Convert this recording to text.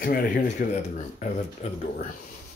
Come out of here and let's go to the other room, other door.